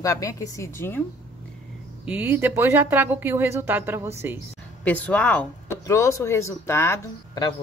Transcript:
Lugar bem aquecidinho. E depois já trago aqui o resultado pra vocês. Pessoal, eu trouxe o resultado pra